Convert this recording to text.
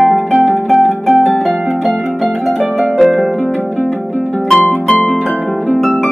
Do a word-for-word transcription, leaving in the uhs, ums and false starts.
(no speech)